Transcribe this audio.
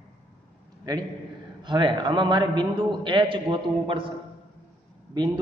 Ready? હવે આમાં મારે બિંદુ એચ ગોતવું પડશે. બિંદુ.